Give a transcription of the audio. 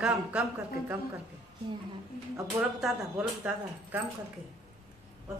कम, कम करके, कम करके। अब बोला बता दा, बोला बता दा, कम करके।